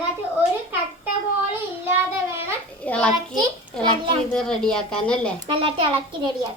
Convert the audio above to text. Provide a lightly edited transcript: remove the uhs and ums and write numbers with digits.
ഒരു കട്ട പോലെ ഇല്ലാതെ വേണം ഇളക്കി ഇളക്കി ഇത് റെഡിയാക്കാനല്ലേ? നല്ലതായിട്ട് ഇളക്കി റെഡിയാക്കാം.